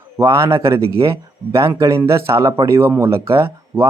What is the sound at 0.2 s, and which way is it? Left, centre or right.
Speech, right.